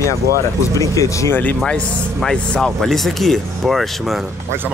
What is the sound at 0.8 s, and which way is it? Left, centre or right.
Speech, left.